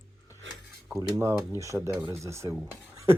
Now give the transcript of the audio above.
Кулінарні шедеври ЗСУ.